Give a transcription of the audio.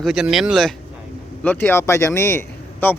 คือจะเน้นเลย ใช่ครับ รถที่เอาไปจากนี่ต้อง